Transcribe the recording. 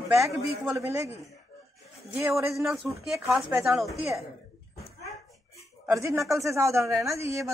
Back भी equal मिलेगी। ये ओरिजिनल सूट की एक खास पहचान होती है। और जी नकल से सावधान रहना जी, ये।